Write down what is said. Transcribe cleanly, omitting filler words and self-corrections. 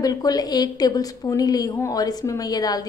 बिल्कुल 1 table spoon ही ली हूँ और इसमें मैं ये डाल दी।